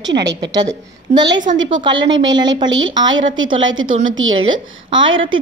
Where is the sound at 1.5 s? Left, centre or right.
Right.